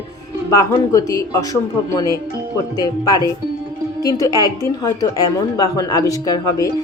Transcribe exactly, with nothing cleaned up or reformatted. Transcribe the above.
বাহন গতি অসম্ভব মনে করতে পারে, কিন্তু একদিন হয়তো এমন বাহন আবিষ্কার হবে।